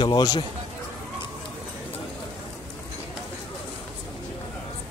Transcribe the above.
Lože.